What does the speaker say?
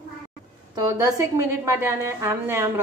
તો 10એક મિનિટ માટે આને આમને આમ.